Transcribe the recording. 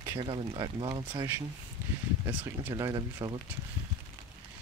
Keller mit einem alten Warenzeichen. Es regnet hier leider wie verrückt.